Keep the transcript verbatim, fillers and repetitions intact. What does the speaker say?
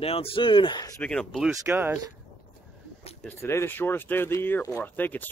Down soon. Speaking of blue skies, is today the shortest day of the year, or I think it's